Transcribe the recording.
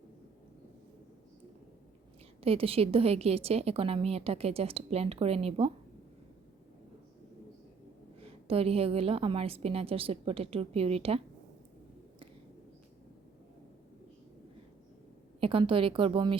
তো এই তো সিদ্ধ হয়ে গিয়েছে। এখন আমি এটাকে জাস্ট ব্লেন্ড করে নিব। তৈরি হয়ে গেল আমার স্পিনাচ আর সুইট পটেটোর পিউরিটা। এখন তৈরি করব।